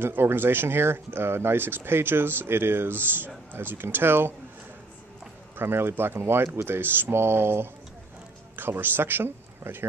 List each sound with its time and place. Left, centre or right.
0.0 s speech: right
5.6 s speech: right